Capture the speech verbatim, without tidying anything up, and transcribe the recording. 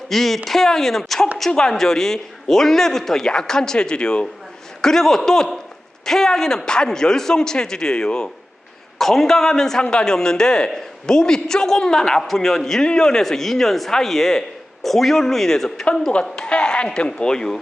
이 태양이는 척추관절이 원래부터 약한 체질이요. 그리고 또 태양이는 반열성 체질이에요. 건강하면 상관이 없는데 몸이 조금만 아프면 일 년에서 이 년 사이에 고열로 인해서 편도가 탱탱 부어요.